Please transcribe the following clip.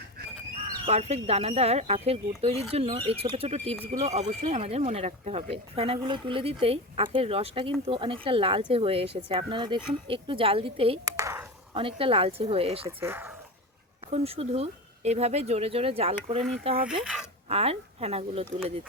Perfect দানাদার আখের গুড় তৈরির জন্য এই ছোট ছোট টিপসগুলো অবশ্যই আমাদের মনে রাখতে হবে। ফেনাগুলো তুলে দিতেই আখের রসটা কিন্তু অনেকটা লালচে হয়ে এসেছে। আপনারা দেখুন, একটু জাল দিতেই অনেকটা লালচে হয়ে এসেছে। এখন শুধু এভাবে জোরে জোরে জাল করে নিতে হবে আর ফেনাগুলো তুলে দিতে।